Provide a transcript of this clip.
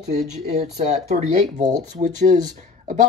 It's at 38 volts, which is about